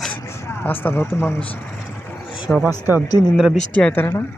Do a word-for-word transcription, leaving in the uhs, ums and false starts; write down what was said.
রাস্তা নতুন মানুষ সব। আজকে তিন দিন ধরে বৃষ্টি আইতারে না।